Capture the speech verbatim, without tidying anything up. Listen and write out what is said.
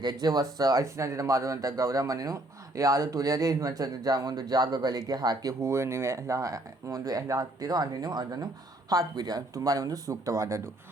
ಗೆಜ್ಜೆ ವಸ್ತ್ರ ಅರಿಶಿನದಿಂದ ಮಾಡುವಂಥ ಗೌರಮ್ಮನನ್ನು ಯಾರು ತುಳಿಯದೇ ಇರುವಂಥ ಜಾ ಒಂದು ಜಾಗಗಳಿಗೆ ಹಾಕಿ, ಹೂವು ನೀವು ಎಲ್ಲ ಒಂದು ಎಲ್ಲ ಹಾಕ್ತೀರೋ ಅಲ್ಲಿ ನೀವು ಅದನ್ನು ಹಾಕಿಬಿಡಿ. ಅದು ತುಂಬಾ ಒಂದು ಸೂಕ್ತವಾದದ್ದು.